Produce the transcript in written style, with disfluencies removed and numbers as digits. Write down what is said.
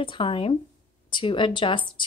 Time to adjust.